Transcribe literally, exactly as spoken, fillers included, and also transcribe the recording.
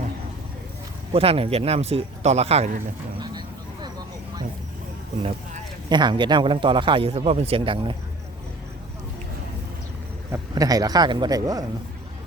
พวกท่านเนี่ยเวียดนามซื้อต่อราคากันอยู่นะครับ คุณครับในห่างเวียดนามกำลังต่อราคาอยู่เพราะเป็นเสียงดังนะ ครับเพิ่นให้ราคากันบ่ได้ว่า